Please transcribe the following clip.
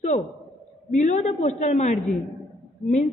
So below the costal margin means.